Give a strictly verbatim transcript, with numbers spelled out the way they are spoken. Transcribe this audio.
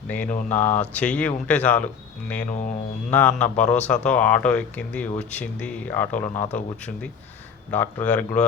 నేను నా చెయ్యి ఉంటే చాలు, నేను ఉన్నా అన్న భరోసాతో ఆటో ఎక్కింది, వచ్చింది, ఆటోలో నాతో కూర్చుంది. డాక్టర్ గారికి కూడా.